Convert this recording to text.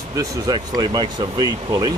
This is actually makes a V pulley.